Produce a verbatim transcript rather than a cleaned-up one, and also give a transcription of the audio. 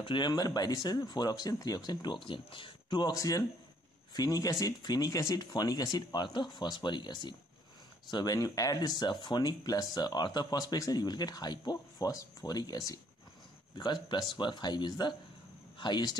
To remember, by this four oxygen, three oxygen, two oxygen. two oxygen, phenic acid, phenic acid, phonic acid, orthophosphoric acid. So when you add this uh, phonic plus uh, orthophosphoric acid, you will get hypophosphoric acid, because plus five is the highest.